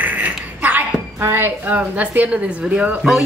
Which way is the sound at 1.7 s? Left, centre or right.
Right.